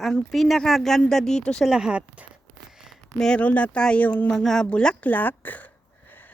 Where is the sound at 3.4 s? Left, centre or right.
Left.